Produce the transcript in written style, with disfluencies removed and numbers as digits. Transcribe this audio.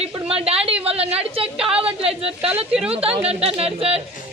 ఇప్పుడు మా డాడీ వల్ల నడిచే కావట్లేదు సార్, తల తిరుగుతుంది అంటున్నారు సార్.